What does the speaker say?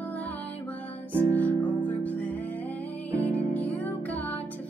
I was overplayed, and you got to